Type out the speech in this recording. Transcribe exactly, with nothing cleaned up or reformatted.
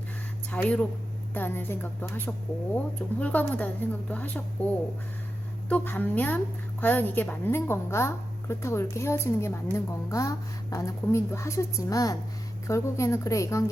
자유롭다는 생각도 하셨고 좀 홀가분하다는 생각도 하셨고, 또 반면 과연 이게 맞는 건가? 그렇다고 이렇게 헤어지는 게 맞는 건가? 라는 고민도 하셨지만 결국에는 그래, 이 관계